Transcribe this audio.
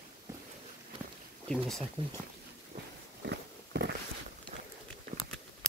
Give me a second.